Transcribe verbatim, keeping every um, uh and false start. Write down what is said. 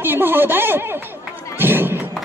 महोदय।